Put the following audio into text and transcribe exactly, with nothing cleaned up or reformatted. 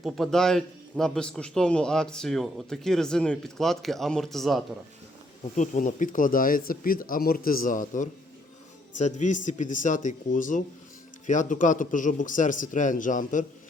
Попадають на безкоштовну акцію отакі резинові підкладки амортизатора. Отут воно підкладається під амортизатор. Це двісті п'ятдесятий кузов. Fiat Ducato, Peugeot Boxer, Citroen Jumper.